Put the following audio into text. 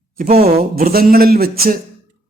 ഇപ്പോൾ വ്രതങ്ങളിൽ വെച്ച്